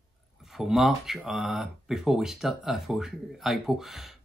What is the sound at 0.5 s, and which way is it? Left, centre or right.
Speech, centre.